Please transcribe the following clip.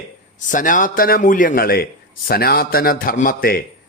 സനാതന മൂല്യങ്ങളെ, സനാതന ധർമ്മത്തെ.